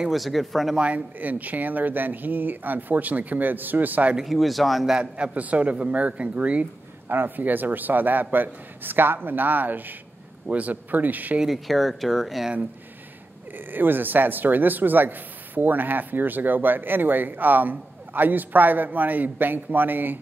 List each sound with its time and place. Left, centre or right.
0.1 s speech: centre
0.7 s speech: right
4.2 s speech: centre
4.9 s a man's voice: right
7.1 s speech: right
11.4 s speech: centre
13.7 s speech: right